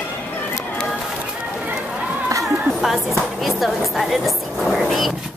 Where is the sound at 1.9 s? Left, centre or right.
Right.